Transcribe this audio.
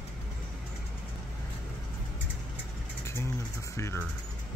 King of the feeder.